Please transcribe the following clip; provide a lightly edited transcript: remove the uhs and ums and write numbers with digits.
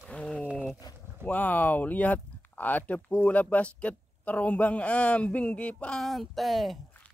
Oh, wow, lihat ada bola basket terombang-ambing di pantai.